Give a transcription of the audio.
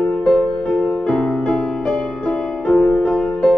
(no speech)